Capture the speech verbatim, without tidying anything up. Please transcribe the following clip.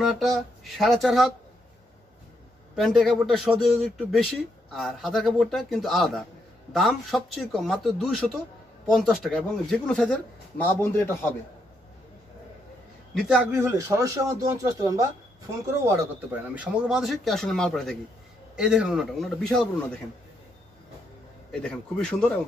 ওনাটা সাড়ে চার হাত, প্যান্টের কাপড়টা সহজে একটু বেশি আর হাতার কাপড়টা কিন্তু আলাদা। দাম সবচেয়ে কম, মাত্র দুইশত পঞ্চাশ টাকা, এবং যে কোনো সাইজের মা বোনদের এটা হবে। নিতে আগ্রহী হলে সরাসরি আমার দোকান চলে আসতে পারেন বা ফোন করেও অর্ডার করতে পারেন। আমি সমগ্র বাংলাদেশে ক্যাশ অন মাল পাঠিয়ে থাকি। এই দেখেন ওনাটা, ওনাটা বিশাল বড় ওনা দেখেন, এই দেখেন খুবই সুন্দর এবং।